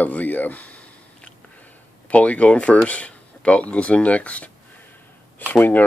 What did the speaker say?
Have the pulley going first, belt goes in next, swing arm.